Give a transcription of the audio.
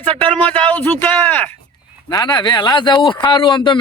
સટરમાં જાઉં છું કે? ના ના, વહેલા જવું સારું આમ તો.